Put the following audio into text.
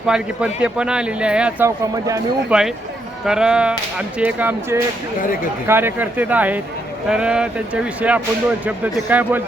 पालखी पण ते पण आलेले आहे. या चौकामध्ये आम्ही उभा आहे. तर आमचे कार्यकर्ते आहेत, तर त्यांच्याविषयी आपण दोन शब्द ते काय बोल.